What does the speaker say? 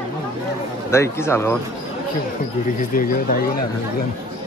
दाइ के छ हालखबर? भिडियो खिच्दै। दाइ।